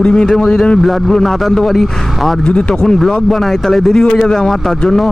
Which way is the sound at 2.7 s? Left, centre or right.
Centre.